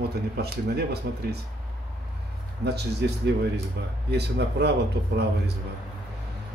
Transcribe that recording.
Вот они пошли налево смотреть. Значит, здесь левая резьба. Если направо, то правая резьба.